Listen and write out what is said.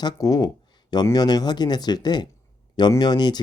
찾고 옆면을 확인했을 때 옆면이